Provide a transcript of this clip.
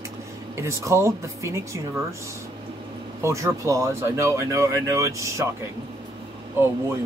It is called the Phoenix Universe. Hold your applause. I know, I know, I know it's shocking. Oh, William.